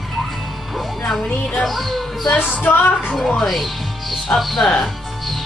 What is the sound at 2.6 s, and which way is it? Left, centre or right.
Music, left.